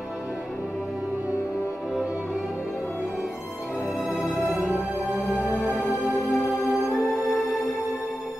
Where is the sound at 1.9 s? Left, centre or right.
Centre.